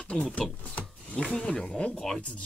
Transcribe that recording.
と思ったもん。5分後にはなんかあいつ。